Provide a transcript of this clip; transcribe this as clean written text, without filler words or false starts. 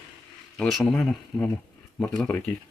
Але що ми маємо? Маємо амортизатор, який